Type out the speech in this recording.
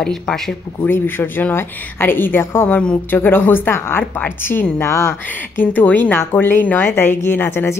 বাড়ির পাশের পুকুরেই বিসর্জন হয়। আর এই দেখো আমার মুখ চোখের অবস্থা, আর পারছি না, কিন্তু ওই না করলেই নয়, তাই গিয়ে নাচানাচি।